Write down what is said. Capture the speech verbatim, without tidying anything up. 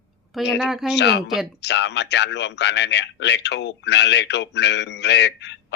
พญานาคให้หนึ่งเจ็ด สามอาจารย์รวมกันนะเนี่ย เลขทูบนะเลขทูบหนึ่งเลข